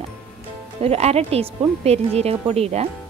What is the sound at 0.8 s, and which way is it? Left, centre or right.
Speech, right.